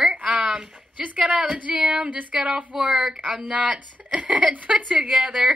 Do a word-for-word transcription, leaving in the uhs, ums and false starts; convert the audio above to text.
Um, just got out of the gym, just got off work. I'm not put together.